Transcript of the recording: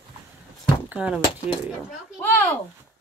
Some kind of material. Whoa!